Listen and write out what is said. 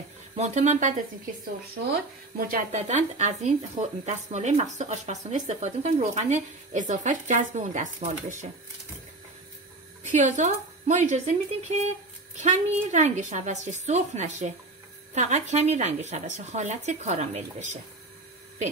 منتها من بعد از اینکه سرخ شد مجددا از این دستماله مخصوص آشپزخونه استفاده می‌کنم، روغن اضافهش جذب اون دستمال بشه. پیازا ما اجازه می‌دیم که کمی رنگش عوض شه، سرخ نشه، فقط کمی رنگش عوض شه، حالت کاراملی بشه.